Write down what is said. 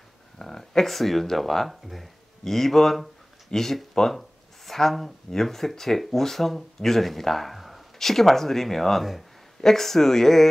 X 유전자와 2번, 20번 상염색체 우성 유전입니다. 쉽게 말씀드리면 X의